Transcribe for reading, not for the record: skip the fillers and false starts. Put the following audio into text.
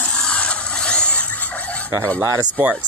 Gonna have a lot of sparks.